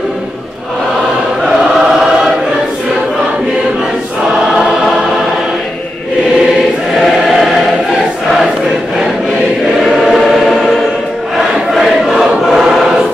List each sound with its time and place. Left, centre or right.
7.0 s choir: centre
9.8 s choir: centre
11.8 s choir: centre